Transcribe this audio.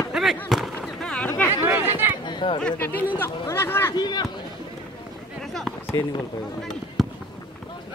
ସେ ନି ବଲ୍ ପାଇବ।